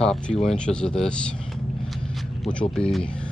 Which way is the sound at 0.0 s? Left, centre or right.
Centre.